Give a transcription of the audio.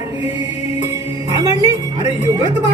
काय म्हणली? अरे युगत.